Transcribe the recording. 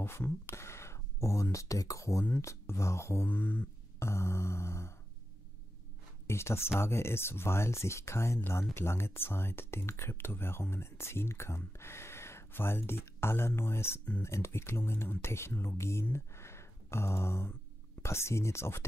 Und der Grund, warum ich das sage, ist, weil sich kein Land lange Zeit den Kryptowährungen entziehen kann, weil die allerneuesten Entwicklungen und Technologien passieren jetzt auf